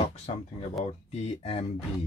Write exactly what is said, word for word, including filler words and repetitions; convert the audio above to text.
Talk something about T M B.